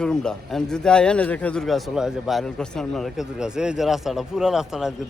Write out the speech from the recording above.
শোরুমটা। এখন যদি আইেন, এই যে খেজুর গাছ হলো, এই যে ভাইরাল করছেন আপনারা খেজুর গাছ, এই যে রাস্তাটা, পুরো রাস্তাটা আজকে।